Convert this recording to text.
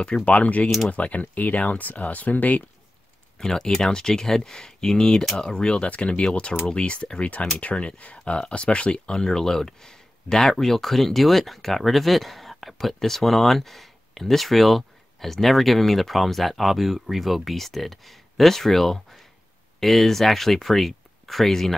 If you're bottom jigging with like an 8-ounce swim bait, you know, 8-ounce jig head, you need a reel that's going to be able to release every time you turn it, especially under load. That reel couldn't do it, got rid of it. I put this one on, and this reel has never given me the problems that Abu Revo Beast did. This reel is actually pretty crazy.